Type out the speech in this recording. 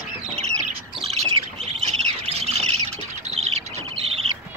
(no speech)